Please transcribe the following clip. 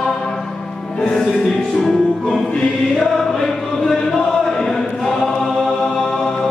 Es ist die Zukunft, die er bringt und den neuen Tag.